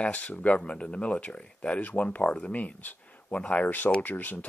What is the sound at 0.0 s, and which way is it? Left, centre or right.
Speech, left.